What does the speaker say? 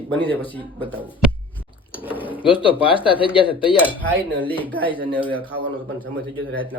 બની જાય પછી બતાવું. દોસ્તો, પાસ્તા થઈ ગયા છે તૈયાર ફાઇનલી ગાઈઝ, અને હવે ખાવાનો પણ સમય થઈ ગયો છે રાતના.